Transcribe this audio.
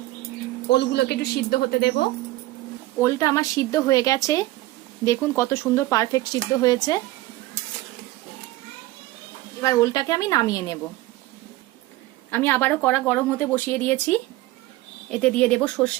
ওলগুলোকে একটু সিদ্ধ হতে দেব। ওলটা আমার সিদ্ধ হয়ে গেছে, দেখুন কত সুন্দর পারফেক্ট সিদ্ধ হয়েছে। এবার ওলটাকে আমি নামিয়ে নেব। আমি আবারও কড়া গরম হতে বসিয়ে দিয়েছি। এতে দিয়ে দেব সর্ষে।